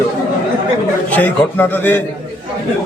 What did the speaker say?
সেই ঘটনাটাতে।